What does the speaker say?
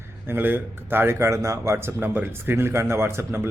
നിങ്ങൾ താഴെ കാണുന്ന വാട്സപ്പ് നമ്പറിൽ, സ്ക്രീനിൽ കാണുന്ന വാട്സപ്പ് നമ്പറിൽ.